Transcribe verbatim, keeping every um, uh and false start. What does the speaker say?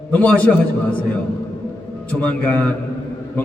너무 아쉬워하지 마세요. 조만간.